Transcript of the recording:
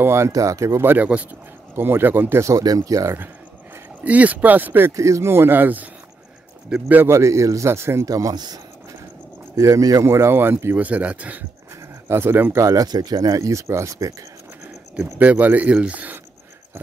Want talk. Everybody come out and come test out them car. East Prospect is known as the Beverly Hills of St. Thomas. Yeah, me hear more than one people say that. That's what them call that section here, East Prospect. The Beverly Hills.